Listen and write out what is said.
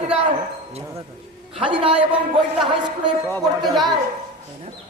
খালিনা এবং বৈতা হাই স্কুলে পড়তে যায়।